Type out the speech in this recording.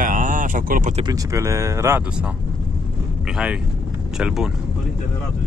A, și acolo poate principele Radu sau Mihai cel Bun. Părintele Radu.